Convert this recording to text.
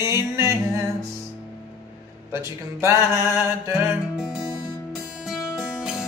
But you can buy dirt.